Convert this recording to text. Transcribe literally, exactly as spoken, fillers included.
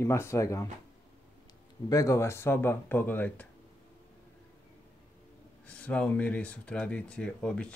Ima svega. Begova soba, pogledajte. Sva u mirisu tradicije, običaja.